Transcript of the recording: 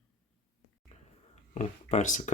О, персика.